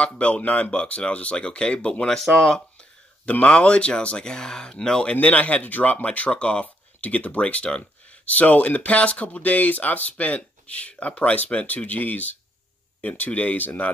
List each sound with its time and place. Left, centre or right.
0.0 s speech: left
2.3 s speech: centre
5.1 s speech: left